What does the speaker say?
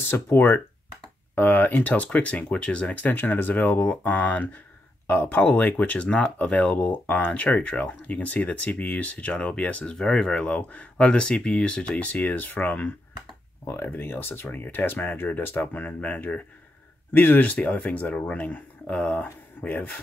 Support Intel's QuickSync, which is an extension that is available on Apollo Lake, which is not available on Cherry Trail. You can see that CPU usage on OBS is very, very low. A lot of the CPU usage that you see is from, well, everything else that's running, your task manager, desktop manager. These are just the other things that are running. We have